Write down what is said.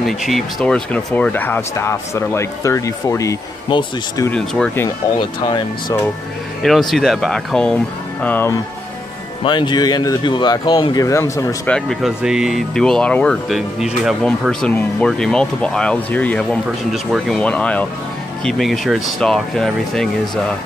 Cheap. Stores can afford to have staffs that are like 30, 40, mostly students working all the time. So you don't see that back home. Mind you, again, to the people back home, give them some respect because they do a lot of work. They usually have one person working multiple aisles. Here you have one person just working one aisle. Keep making sure it's stocked and everything is